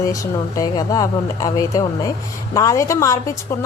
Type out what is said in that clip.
ఉంటాయి కదా, అవి అయితే ఉన్నాయి. నాదైతే మార్పించుకున్నా.